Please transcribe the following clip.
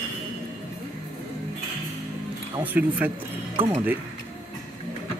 Ensuite, vous faites commander.